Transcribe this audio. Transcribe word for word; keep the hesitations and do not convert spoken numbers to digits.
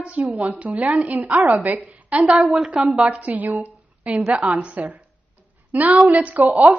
You want to learn in Arabic, and I will come back to you in the answer. Now let's go over.